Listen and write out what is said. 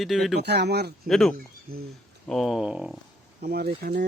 এক কথায় আমার এটুক? ও। আমার এখানে।